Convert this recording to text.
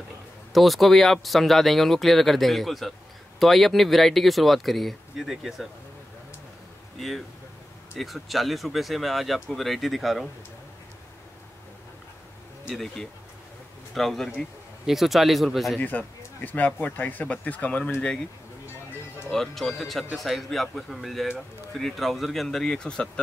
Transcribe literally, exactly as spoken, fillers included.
तो उसको भी आप समझा देंगे, उनको क्लियर कर देंगे। बिल्कुल सर। तो आइए अपनी वैरायटी की शुरुआत करिए। ये देखिए सर, ये एक सौ चालीस रुपये से मैं आज आपको वैरायटी दिखा रहा हूँ। ये देखिए ट्राउज़र की एक सौ चालीस रुपये से। हाँ जी सर, इसमें आपको अट्ठाईस से बत्तीस कमर मिल जाएगी और चौंतीस छत्तीस साइज़ भी आपको इसमें मिल जाएगा। फिर ये ट्राउज़र के अंदर ही एक सौ सत्तर।